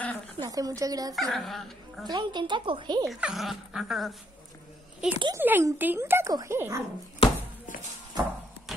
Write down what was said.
Me hace mucha gracia. La intenta coger. Es que la intenta coger.